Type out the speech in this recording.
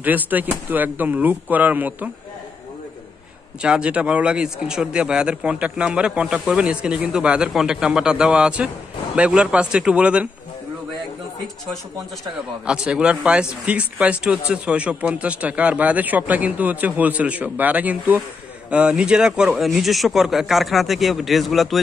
ড্রেসটা কিন্তু একদম লুক করার মতো। যার যেটা ভালো লাগে স্ক্রিনশট দিয়ে ভাইয়াদের কন্ট্যাক্ট নাম্বারে কন্ট্যাক্ট করবেন। স্ক্রিনে কিন্তু ভাইয়াদের কন্ট্যাক্ট নাম্বারটা দেওয়া আছে। বা এগুলার প্রাইসটা একটু বলে দেন। এগুলো ভাই একদম ফিক্সড 650 টাকা পাবে। আচ্ছা, এগুলার প্রাইস ফিক্সড প্রাইসটা হচ্ছে 650 টাকা। আর ভাইয়াদের শপটা কিন্তু হচ্ছে হোলসেল শপ। ভাইয়ারা কিন্তু নিজেরা নিজস্ব কারখানা থেকে ড্রেসগুলো তৈরি।